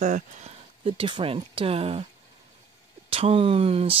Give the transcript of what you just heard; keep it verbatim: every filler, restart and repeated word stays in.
The, the different uh, tones.